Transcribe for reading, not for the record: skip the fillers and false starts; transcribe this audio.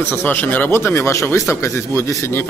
С вашими работами, ваша выставка здесь будет 10 дней.